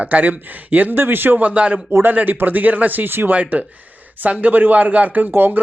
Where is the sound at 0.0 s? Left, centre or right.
Right.